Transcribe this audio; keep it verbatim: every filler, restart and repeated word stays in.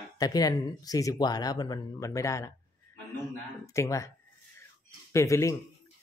แต่พี่แนนสี่สิบกว่าแล้วมันมันมันไม่ได้ละ มันนุ่มนะ จริงป่ะ เปลี่ยน feeling.